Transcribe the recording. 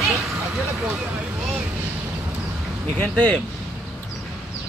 Mi gente.